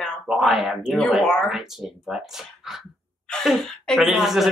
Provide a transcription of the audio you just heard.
Well, I am. You're like 19, but... Exactly. But it just doesn't